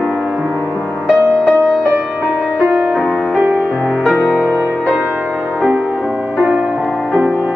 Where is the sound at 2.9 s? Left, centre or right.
Centre.